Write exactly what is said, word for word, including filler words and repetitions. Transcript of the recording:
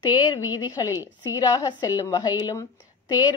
தேர் வீதிகளில் சீராக செல்லும் வகையிலும் தேர்.